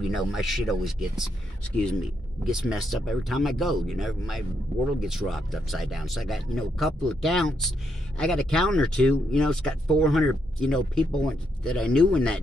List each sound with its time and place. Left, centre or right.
0.1 s speech: centre
2.4 s speech: centre